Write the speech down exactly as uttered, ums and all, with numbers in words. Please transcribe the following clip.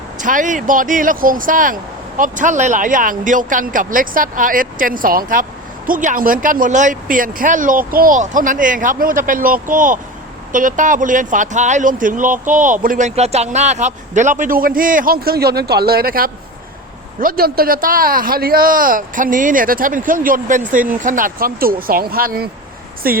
ใช้บอดี้และโครงสร้างออปชั่นหลาย ๆ อย่างเดียวกันกับ Lexus อาร์ เอส Gen สอง ครับ ทุกอย่างเหมือนกันหมดเลย เปลี่ยนแค่โลโก้เท่านั้นเองครับ ไม่ว่าจะเป็นโลโก้ Toyota บริเวณฝาท้ายรวมถึงโลโก้บริเวณกระจังหน้าครับ เดี๋ยวเราไปดูกันที่ห้องเครื่องยนต์กันก่อนเลยนะครับ รถยนต์ Toyota Harrier คันนี้เนี่ยจะใช้เป็นเครื่องยนต์เบนซินขนาดความจุ สองพันสี่